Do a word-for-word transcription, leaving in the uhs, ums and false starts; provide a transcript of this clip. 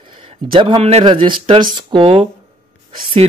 जब हमने रजिस्टर्स को।